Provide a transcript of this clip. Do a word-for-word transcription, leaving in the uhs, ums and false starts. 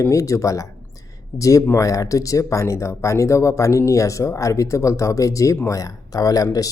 জুবালা। জিব ময়া অর্থ হচ্ছে পানি দাও, পানি দাও বা পানি নিয়ে আসো, আরবিতে বলতে হবে জিব ময়া। তাহলে আমরা।